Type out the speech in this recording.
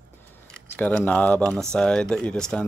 It's got a knob on the side that you just